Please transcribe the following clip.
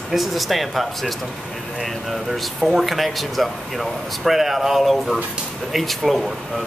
This is a standpipe system, and there's four connections, you know, spread out all over each floor.